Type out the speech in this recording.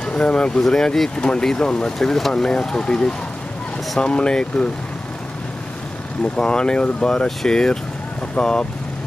ایہہ میں گزریا جی اک منڈی، تہانوں ایتھے وی دکھانے آں چھوٹی جیہی۔ سامنے اک مکان اے، اوہدے باہر اے شیر، عقاب۔